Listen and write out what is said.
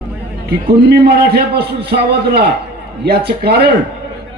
की कुणबी मराठ्यापासून सावध राहा. याचं कारण.